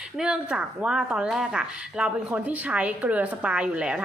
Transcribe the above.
เนื่องจากว่าตอนแรกอะ่ะเราเป็นคนที่ใช้เกลือสปาอยู่แล้ว